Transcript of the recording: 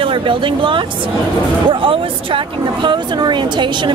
Building blocks. We're always tracking the pose and orientation.